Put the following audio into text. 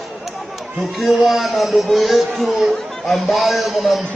Tukiwa na ndugu yetu ambaye mna.